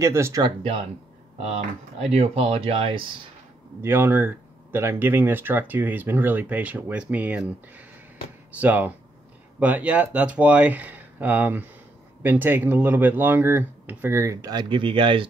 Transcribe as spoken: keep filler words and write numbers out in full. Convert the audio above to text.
Get this truck done. Um, I do apologize. The owner that I'm giving this truck to, he's been really patient with me, and so, but yeah, that's why um, been taking a little bit longer. I figured I'd give you guys